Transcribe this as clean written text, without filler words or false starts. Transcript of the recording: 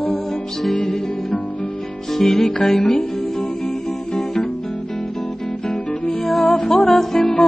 Χίλιοι καημοί. Μια φορά.